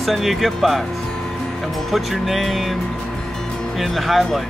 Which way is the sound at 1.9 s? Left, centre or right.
Centre.